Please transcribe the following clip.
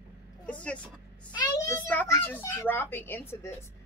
It's just, the stuff is just dropping into this.